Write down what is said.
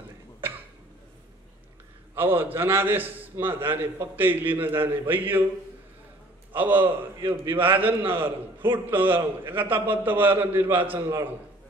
अब जनादेशमा जाने पक्कै लिन जाने भइयो। अब यो विभाजन नगरौँ, फुट नगरौँ, एकताबद्ध भएर निर्वाचन लडौँ।